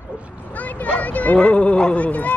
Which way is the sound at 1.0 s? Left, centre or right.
Left.